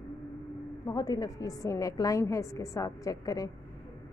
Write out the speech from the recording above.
बहुत ही नफीस सी नेकलाइन है इसके साथ, चेक करें।